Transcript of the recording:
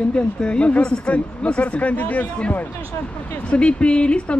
Eu vă susțin. Măcar să candidez cu noi. Să vii pe lista.